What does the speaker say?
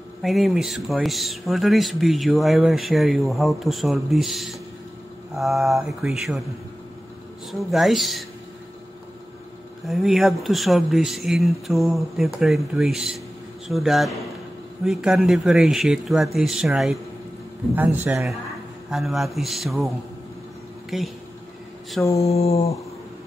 My name is Kois. For today's video, I will share you how to solve this equation. So guys, we have to solve this in two different ways so that we can differentiate what is right answer and what is wrong. Okay, so